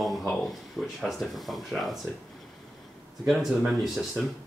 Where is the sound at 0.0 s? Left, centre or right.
Centre.